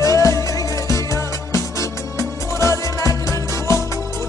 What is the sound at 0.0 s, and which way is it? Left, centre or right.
Music, left.